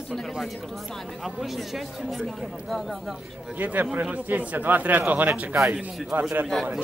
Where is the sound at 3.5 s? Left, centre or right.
Right.